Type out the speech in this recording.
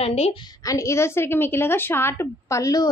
అండి. అండ్ ఇది వచ్చేసరికి మీకు ఇలాగా షార్ట్ పళ్ళు.